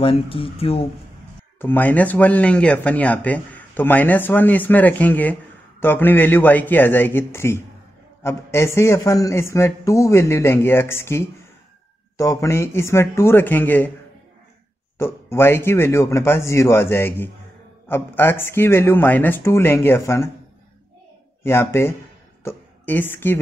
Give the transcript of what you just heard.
1 की क्यूब। तो -1 लेंगे अपन यहाँ पे, तो -1 इसमें रखेंगे तो अपनी वैल्यू y की आ जाएगी 3। अब ऐसे ही अपन इसमें 2 वैल्यू लेंगे x की, तो अपनी इसमें 2 रखेंगे तो y की वैल्यू अपने पास 0 आ जाएगी। अब x की वैल्यू -2 लेंगे अपन यहाँ पे, तो इसकी।